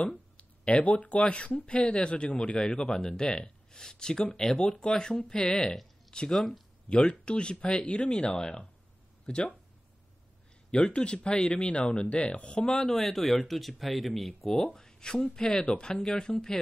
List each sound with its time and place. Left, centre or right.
0.0 s speech: left
6.9 s speech: left
10.7 s speech: left
12.8 s speech: centre
14.4 s speech: centre